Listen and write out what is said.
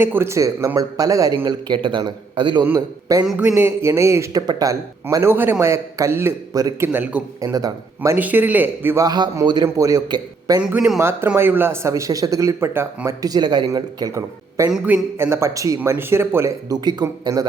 കുറിച്ച് നമ്മൾ പല കാര്യങ്ങൾ കേട്ടതാണ്. അതിലൊന്ന്, പെൻഗ്വിന് ഇണയെ ഇഷ്ടപ്പെട്ടാൽ മനോഹരമായ കല്ല് പെറുക്കി നൽകും എന്നതാണ്. മനുഷ്യരിലെ വിവാഹ മോതിരം പോലെയൊക്കെ പെൻഗ്വിന് മാത്രമായുള്ള സവിശേഷതകളിൽപ്പെട്ട മറ്റു ചില കാര്യങ്ങൾ കേൾക്കണം. പെൻഗ്വിൻ എന്ന പക്ഷി മനുഷ്യരെ പോലെ ദുഃഖിക്കും എന്നതാണ്.